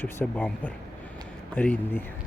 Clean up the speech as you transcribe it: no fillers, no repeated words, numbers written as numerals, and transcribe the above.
Бампер рідний.